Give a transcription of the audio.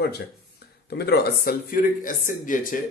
છે. તો મિત્રો, સલ્ફ્યુરિક એસિડ જે છે.